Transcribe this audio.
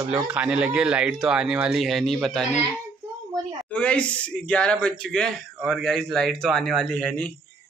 सब लोग खाने लगे, लाइट तो आने वाली है नहीं, पता नहीं। तो गाइस 11 बज चुके हैं और गाइस लाइट तो आने वाली है नहीं।